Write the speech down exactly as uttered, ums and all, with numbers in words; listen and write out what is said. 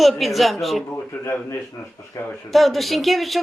Підзамче. Був туди вниз, нас спускалися. Так, до Сінькевича.